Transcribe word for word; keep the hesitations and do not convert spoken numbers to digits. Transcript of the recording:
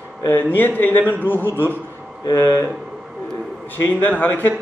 E, niyet eylemin ruhudur. E, şeyinden hareket.